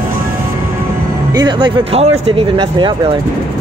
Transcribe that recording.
Even, like, the colors didn't even mess me up, really.